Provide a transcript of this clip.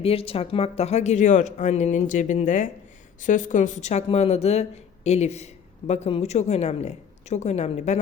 Bir çakmak daha giriyor annenin cebinde. Söz konusu çakmağın adı Elif. Bakın bu çok önemli. Çok önemli. Ben